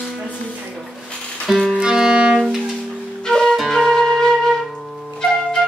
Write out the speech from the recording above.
رسمي حاجة واحدة.